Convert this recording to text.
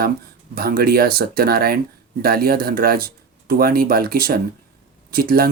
Bhangadia Satyanarayan, Dalia Dhanraj, Tuwani Balkishan,